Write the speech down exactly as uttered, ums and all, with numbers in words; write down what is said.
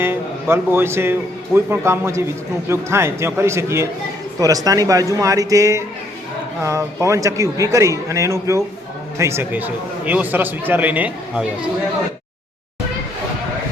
Bulb હોય છે, કોઈ પણ કામમાં જે વિદ્યુતનો ઉપયોગ થાય ત્યાં કરી શકીએ. તો રસ્તાની બાજુમાં આ રીતે અ, પવનચક્કી ઊભી કરી અને એનો ઉપયોગ થઈ શકે છે, એવો સરસ વિચાર લઈને આવ્યા છે.